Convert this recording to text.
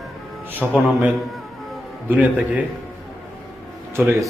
স্বপন আহমেদ দুনিয়া থেকে চলে গেছে।